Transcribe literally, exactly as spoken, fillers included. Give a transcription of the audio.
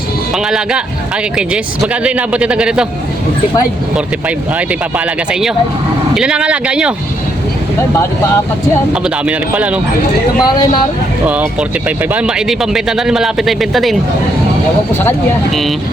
Pangalaga. Ay, kay Jess. Magkano inabot ito ganito? forty-five. forty-five. Ah, ito ipapalaga sa inyo. Ilan ang alaga nyo? Ay, bali pa apat yan. Ah, madami na rin pala, no? Ito balay na rin. Oh, forty-five. Ah, hindi pambenta na rin. Malapit na ibenta din. Ewan ko sa kanya. Mm.